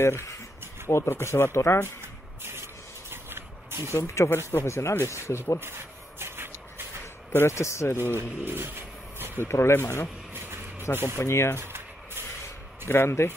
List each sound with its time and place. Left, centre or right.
0.0 s speech: left
2.4 s spray: right
3.9 s speech: left
5.6 s a sound: right
7.3 s speech: left
8.2 s vehicle: right
9.4 s speech: left
10.3 s a sound: right
11.1 s speech: left
11.6 s a sound: right
12.8 s speech: left